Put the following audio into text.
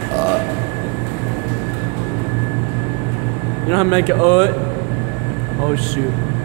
You know how to make it? Oh shoot.